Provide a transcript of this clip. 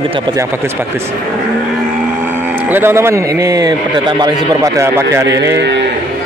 Dapat yang bagus-bagus. Oke teman-teman, ini pedetan paling super pada pagi hari ini.